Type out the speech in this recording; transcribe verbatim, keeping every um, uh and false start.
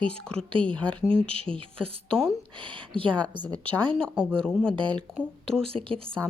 Якийсь крутий гарнючий фестон, я, звичайно, оберу модельку трусиків саме.